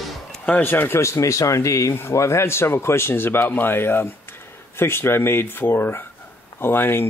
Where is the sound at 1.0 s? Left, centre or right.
Left.